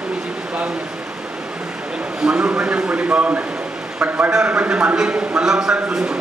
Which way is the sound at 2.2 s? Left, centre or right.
Right.